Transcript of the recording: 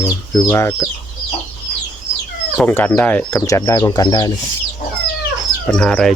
หรือว่า ป้องกันได้กำจัดได้ป้องกันได้นะครับ ปัญหาอะไร